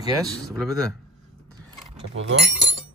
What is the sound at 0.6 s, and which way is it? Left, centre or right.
Speech, centre.